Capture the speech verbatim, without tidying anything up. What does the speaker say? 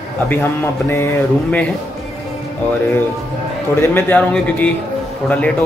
अभी हम अपने रूम में हैं और थोड़ी देर में तैयार होंगे क्योंकि थोड़ा लेट हो।